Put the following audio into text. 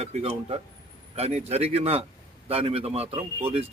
హ్యాపీగా ఉంటా. కానీ జరిగిన దాని మీద మాత్రం పోలీస్.